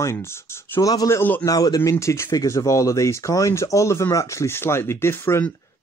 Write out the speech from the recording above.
So we'll have a little look now at the mintage figures of all of these coins. All of them are actually slightly different.